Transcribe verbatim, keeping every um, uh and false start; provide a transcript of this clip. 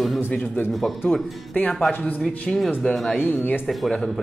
Nos vídeos do dois mil Pop Tour, tem a parte dos gritinhos da Anahí em Este Corazón, por